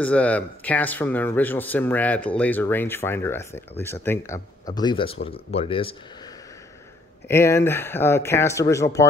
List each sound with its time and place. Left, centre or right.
0.0 s speech: centre
4.7 s speech: centre
7.2 s speech: centre